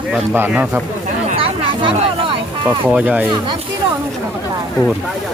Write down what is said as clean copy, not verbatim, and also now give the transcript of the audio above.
บ้านๆเนาะครับ ปลาคอใหญ่ ปูน